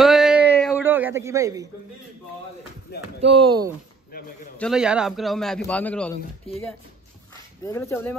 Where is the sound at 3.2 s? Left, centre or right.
Centre.